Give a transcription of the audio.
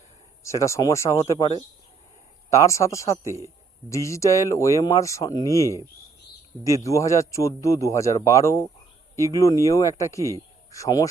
সেটা সমস্যা হতে পারে। তার সাথে সাথে ডিজিটাল ওএমআর নিয়ে যে 2014, 2012 এগুলো নিয়েও একটা কি সমস্যা।